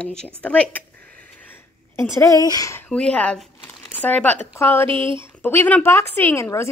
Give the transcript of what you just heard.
Any chance to lick. And today we have, sorry about the quality, but we have an unboxing and Rosie.